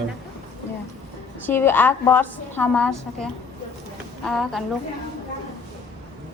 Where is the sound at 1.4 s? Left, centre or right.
Centre.